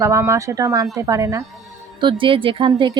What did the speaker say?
বাবা মা সেটা মানতে পারে না। তো যে যেখান থেকে।